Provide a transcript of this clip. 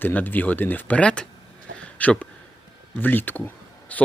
На 2 години вперед, щоб влітку.